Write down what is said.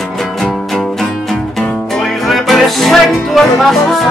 Hoy represento el pasado.